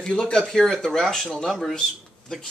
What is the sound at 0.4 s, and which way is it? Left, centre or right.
Speech, centre.